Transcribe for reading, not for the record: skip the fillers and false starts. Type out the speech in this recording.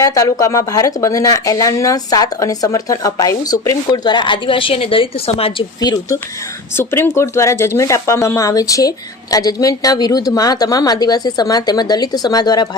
તાલુકામાં ભારત બંધના એલાનના સાથ અને સમર્થન અપાયું. સુપ્રીમ કોર્ટ દ્વારા આદિવાસી અને દલિત સમાજ વિરુદ્ધ સુપ્રીમ કોર્ટ દ્વારા જજમેન્ટ આપવામાં આવે છે. આ જજમેન્ટના વિરુદ્ધમાં તમામ આદિવાસી સમાજ તેમજ દલિત સમાજ દ્વારા.